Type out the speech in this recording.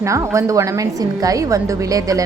ಒಂದು ಒಣಮೆಣಸಿನ್ಕಾಯಿ, ಒಂದು ವಿಳೆದೆಲೆ.